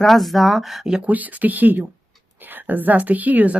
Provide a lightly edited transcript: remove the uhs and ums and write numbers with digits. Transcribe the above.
Гра за якусь стихію. За стихію, за